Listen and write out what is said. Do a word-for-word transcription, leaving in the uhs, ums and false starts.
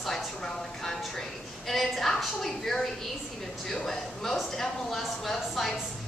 Sites around the country. And it's actually very easy to do it. Most M L S websites